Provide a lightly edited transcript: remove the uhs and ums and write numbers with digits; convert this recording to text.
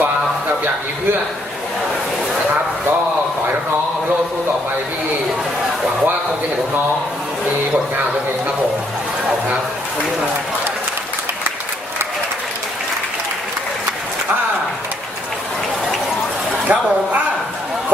ความแบบอยากมีเพื่อน นะครับ ก็ขอให้น้องๆอพอลโลสู้ต่อไปที่หวังว่าคงจะเห็นน้องๆมีผลงานของตัวเองครับผมขอบคุณครับ ครับผม